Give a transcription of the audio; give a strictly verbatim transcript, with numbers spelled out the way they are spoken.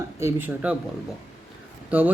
এই বিষয়টাও বলবো। তো।